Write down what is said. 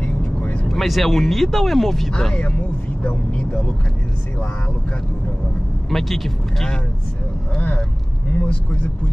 De coisa. Mas é Unida ou é Movida? Ah, é a Movida, Unida, Localiza, sei lá, a locadora lá. Mas que Cara do céu. Ah, umas coisas por